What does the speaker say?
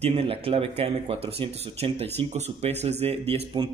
Tiene la clave KM485, su peso es de 10.